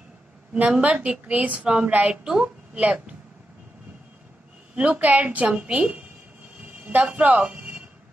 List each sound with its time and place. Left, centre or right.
0.6 s a woman's voice: centre
4.7 s a woman's voice: centre